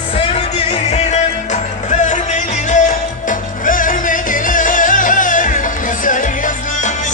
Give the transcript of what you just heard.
Sevdiğine vermediler, vermediler. Güzel yüzlü.